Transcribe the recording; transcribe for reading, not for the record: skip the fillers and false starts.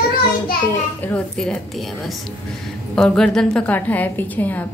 रोती रहती है बस। और गर्दन पे काटा है पीछे यहाँ।